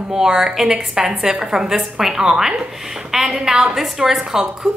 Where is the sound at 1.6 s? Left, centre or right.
Centre.